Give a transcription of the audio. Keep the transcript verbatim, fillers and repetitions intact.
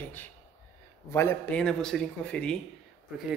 Gente, vale a pena você vir conferir, porque ele